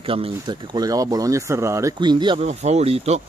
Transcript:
Che collegava Bologna e Ferrara, e quindi aveva favorito